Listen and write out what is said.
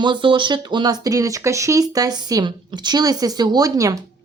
Зошит, у нас сторіночка 6 та 7. Вчилися сьогодні.